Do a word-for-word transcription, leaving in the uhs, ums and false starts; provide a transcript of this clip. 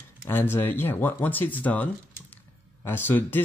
And uh, yeah, once it's done, uh, so this.